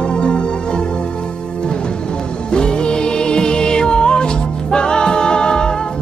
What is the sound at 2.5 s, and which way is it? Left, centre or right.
Music, left.